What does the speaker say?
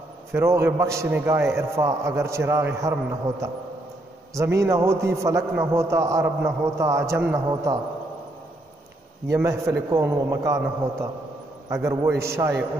फ़रोग़ बख्श निगाह इरफ़ा अगर चिराग हरम न होता। ज़मीन न होती, फलक न होता, अरब न होता, अजम न होता, ये महफ़िल कौन व मकान न होता अगर वो शाह।